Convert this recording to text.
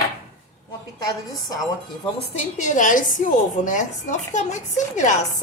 Uma pitada de sal aqui. Vamos temperar esse ovo, né? Senão fica muito sem graça.